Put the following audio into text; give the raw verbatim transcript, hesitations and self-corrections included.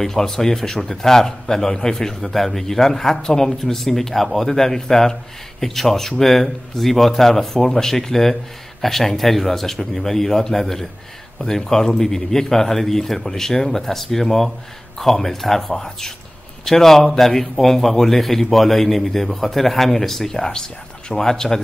Impulse های فشرده تر و line های فشرده تر بگیرن، حتی ما می‌تونستیم یک ابعاد دقیق تر، یک چارچوب زیباتر و فرم و شکل قشنگتری رو ازش ببینیم، ولی ایراد نداره، ما داریم کار رو می‌بینیم. یک مرحله دیگه interpolation و تصویر ما کاملتر خواهد شد. چرا دقیق عمق و قله خیلی بالایی نمی‌ده؟ به خاطر همین قصه که عرض کردم. شما هر چقدر.